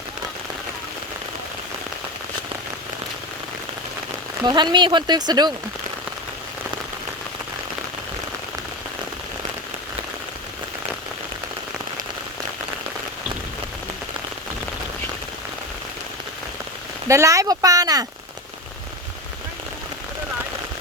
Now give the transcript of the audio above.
บ่ทันมีคนตึกสะดุ้ง ได้หลายบ่ปลาน่ะ